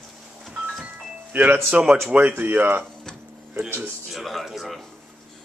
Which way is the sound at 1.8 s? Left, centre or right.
Right.